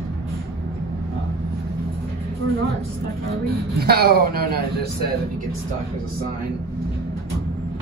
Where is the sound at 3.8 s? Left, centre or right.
Right.